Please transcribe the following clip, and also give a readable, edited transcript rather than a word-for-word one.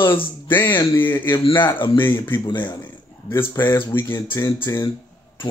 Was damn near, if not a million people down there. This past weekend, 10-10,